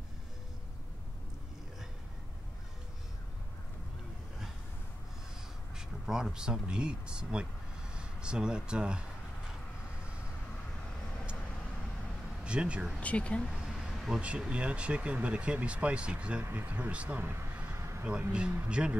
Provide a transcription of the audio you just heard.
Yeah. I should have brought him something to eat. Some of that ginger. Chicken? Well, yeah, chicken, but it can't be spicy because it can hurt his stomach. But like ginger.